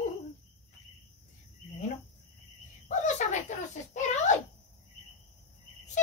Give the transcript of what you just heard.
Bueno, vamos a ver qué nos espera hoy.